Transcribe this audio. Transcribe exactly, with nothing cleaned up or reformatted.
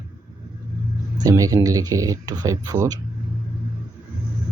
আমি এখানে লিখি eight two five four.